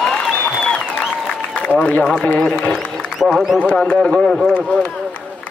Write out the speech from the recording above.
और यहाँ पे एक बहुत ही शानदार गोल।